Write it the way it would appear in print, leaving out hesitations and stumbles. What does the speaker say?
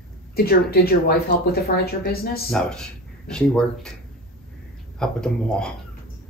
Did your wife help with the furniture business? No, she worked up at the mall.